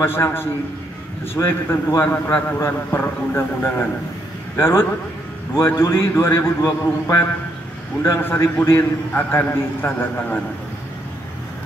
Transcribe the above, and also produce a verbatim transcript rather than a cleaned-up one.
Sanksi sesuai ketentuan peraturan perundang-undangan. Garut, dua Juli dua ribu dua puluh empat, Undang Saripudin akan ditandatangani.